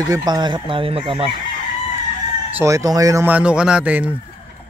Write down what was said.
Ko yung pangarap namin mag-ama. So ito ngayon ang manuka natin.